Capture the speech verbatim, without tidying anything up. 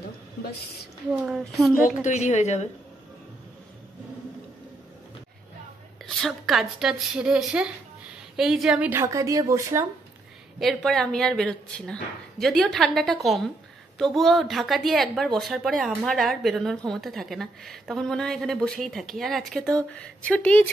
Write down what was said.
বাস smoke তৈরি হয়ে যাবে। সব কাজটা সেরে এসে এই যে আমি ঢাকা দিয়ে বসলাম, এরপরে আমি আর বেরোচ্ছি না। যদিও ঠান্ডাটা কম, তবুও ঢাকা দিয়ে একবার বসার পরে আমার আর বেরোনোর ক্ষমতা থাকে না, তখন মনে হয় এখানে বসেই থাকি। আর আজকে তো ছুটি।